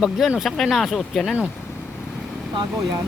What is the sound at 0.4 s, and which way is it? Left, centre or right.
Speech, centre.